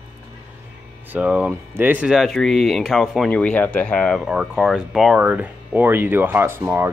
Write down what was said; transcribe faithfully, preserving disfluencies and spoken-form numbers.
So this is actually, in California, we have to have our cars barred or you do a hot smog.